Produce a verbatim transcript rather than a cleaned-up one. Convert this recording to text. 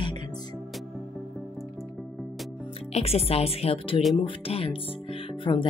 Seconds. Exercise helps to remove tense from the